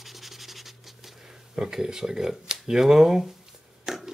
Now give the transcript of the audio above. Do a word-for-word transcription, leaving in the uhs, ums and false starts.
Okay, so I got yellow,